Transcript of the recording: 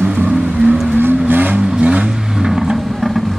(no speech)